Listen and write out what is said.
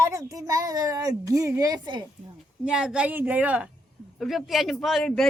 ઘી વેચે ત્યાં જઈ ગયો, રૂપિયાની પળી.